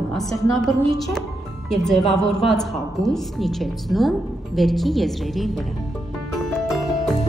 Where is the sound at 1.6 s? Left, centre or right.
Centre.